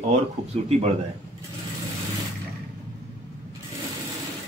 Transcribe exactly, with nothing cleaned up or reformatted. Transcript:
और खूबसूरती बढ़ जाए।